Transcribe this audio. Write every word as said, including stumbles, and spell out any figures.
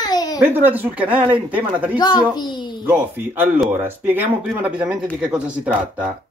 Bentornati sul canale in tema natalizio. Gofi. Gofi. Allora, spieghiamo prima rapidamente di che cosa si tratta.